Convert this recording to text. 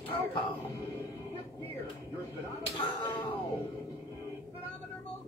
Pow pow. Shift gear. Your speedometer. Pow. Speedometer.